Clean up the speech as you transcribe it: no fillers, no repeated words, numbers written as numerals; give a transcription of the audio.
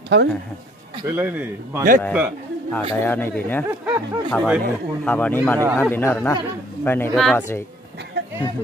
बेलाय नै मालिकफ्रा। आदाया नैबेनो हाबानि मालिकआ बेनो आरोना। ओमफ्राय नैबे बाजै।